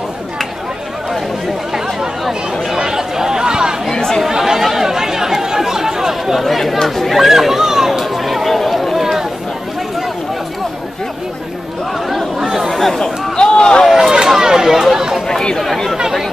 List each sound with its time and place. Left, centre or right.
2.8 s chatter: centre
3.9 s chatter: centre
4.3 s chatter: centre
6.4 s chatter: centre
7.2 s a sound: centre
8.0 s chatter: centre
12.4 s chatter: centre
12.6 s chatter: centre
13.4 s a sound: centre
13.8 s chatter: centre
15.2 s chatter: centre
15.6 s speech: centre